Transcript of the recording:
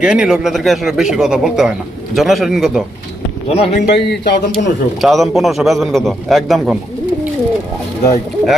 জ্ঞানী লোক, তাদেরকে আসলে বেশি কথা বলতে হয় না। জনাশালীন কত? জনাশালীন ভাই চা দাম 1500। চা দাম 1500, বেচবেন কত? একদম কোন? যাই।